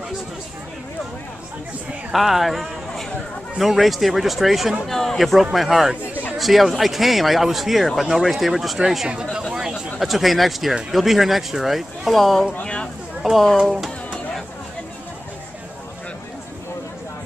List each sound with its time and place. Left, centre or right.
2.1 s speech: centre
12.6 s a sound: centre
13.2 s speech: centre